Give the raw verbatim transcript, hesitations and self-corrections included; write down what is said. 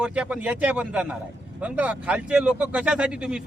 वरच्या पण याच्या पण जाणार आहे. परंतु खालचे लोक कशासाठी तुम्ही?